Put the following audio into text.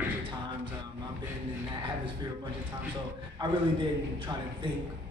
Bunch of times. I've been in that atmosphere a bunch of times, so I really didn't try to think.